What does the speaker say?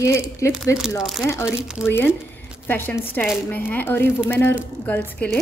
ये clip with lock है और ये Korean fashion style में है और ये वुमेन और गर्ल्स के लिए।